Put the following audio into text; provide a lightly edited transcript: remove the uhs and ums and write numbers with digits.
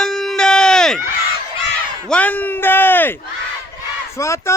Vande Vande.